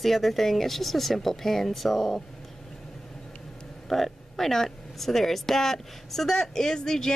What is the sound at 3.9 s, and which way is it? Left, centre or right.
Speech, centre.